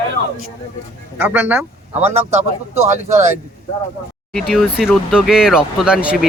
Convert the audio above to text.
আপনার নাম? আমার নাম তাপস গুপ্ত, হালিশহর আইনজীবী। টিটিউসির উদ্যোগে রক্তদান শিবির।